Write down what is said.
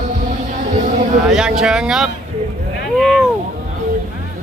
ย่างเชิงครับ